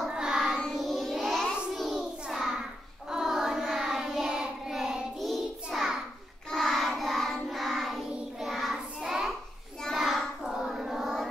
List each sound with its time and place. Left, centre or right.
0.0 s child singing: centre
0.6 s child singing: centre
2.0 s child singing: centre